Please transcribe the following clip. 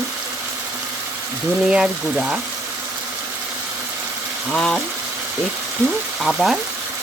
ধনিয়ার গুঁড়া আর একটু আবার।